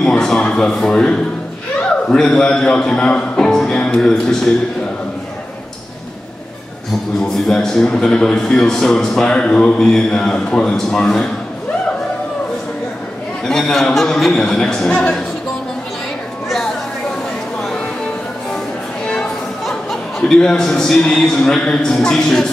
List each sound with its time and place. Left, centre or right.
0.0 s a man's voice: centre
7.3 s a man's voice: centre
13.5 s a man's voice: centre
19.6 s speech: centre